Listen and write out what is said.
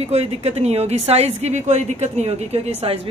कोई दिक्कत नहीं होगी, साइज की भी कोई दिक्कत नहीं होगी, क्योंकि साइज भी।